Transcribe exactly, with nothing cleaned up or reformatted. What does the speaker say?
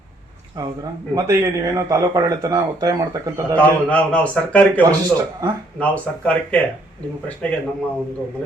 ಹೌದ್ರಾ? ಮತ್ತೆ ಈಗ ನೀವೇನೋ ತಾಲೂಕು ಆಡಳಿತನ ಒತ್ತಾಯ ಮಾಡ್ತಕ್ಕಂಥದ್ದು? ತಾವು ನಾವು ನಾವು ಸರ್ಕಾರಕ್ಕೆ ಒಂದು ಪರಿಶಿಷ್ಟ ಆ? ನಾವು ಸರ್ಕಾರಕ್ಕೆ, ನಿಮ್ಮ ಪ್ರಶ್ನೆಗೆ ನಮ್ಮ ಒಂದು.